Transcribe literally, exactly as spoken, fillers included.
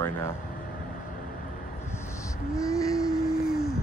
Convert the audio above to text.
Right now.